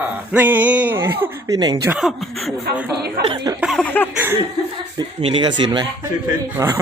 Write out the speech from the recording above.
นี่ พี่เหน่งชอบ คำนี้คำนี้ มีลิขสิทธิ์ไหม ชื่อคลิป